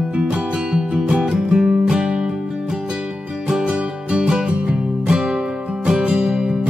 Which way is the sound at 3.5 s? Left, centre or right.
Right.